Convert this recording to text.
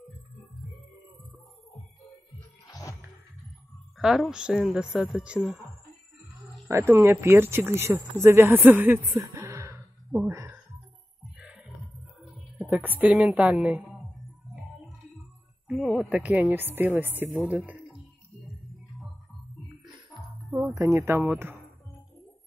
Хорошие достаточно. А это у меня перчик еще завязывается. Ой. Это экспериментальный. Ну, вот такие они в спелости будут. Вот они там вот.